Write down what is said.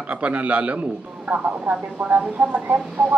Up ng Lalamove. Kakausapin po namin siya. Mag-send po.